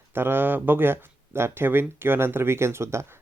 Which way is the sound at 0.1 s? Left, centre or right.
Right.